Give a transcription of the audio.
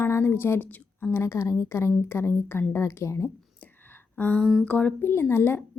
കാണാമെന്ന് വിചാരിച്ചു. അങ്ങനെ കറങ്ങി കറങ്ങി കറങ്ങി കണ്ടതൊക്കെയാണ്. കുഴപ്പമില്ല, നല്ല.